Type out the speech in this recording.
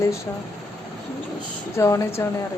ഇംഗ്ലീഷോ? Johnny Johnny അറിയോ?